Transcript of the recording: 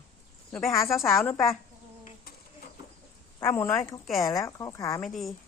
หนูไปหาสาวๆนู่นไป ป้าหมูน้อยเขาแก่แล้วเขาขาไม่ดี